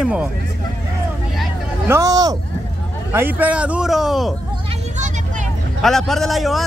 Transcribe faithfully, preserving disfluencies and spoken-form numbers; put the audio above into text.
No, ahí pega duro. A la par de la Joana.